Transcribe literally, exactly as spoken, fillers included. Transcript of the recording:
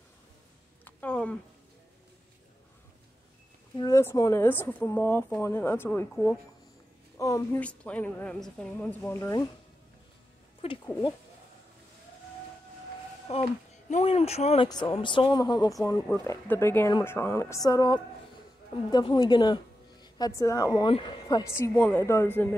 Um, here this one is with the moth on it. That's really cool. Um, here's planograms if anyone's wondering. Pretty cool. Um, no animatronics though. I'm still on the hunt with one with the big animatronics setup. I'm definitely gonna head to that one if I see one that does in